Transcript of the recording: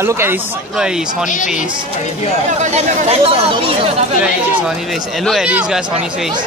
Look at his horny face. Look at his horny face. And look at this guy's horny face.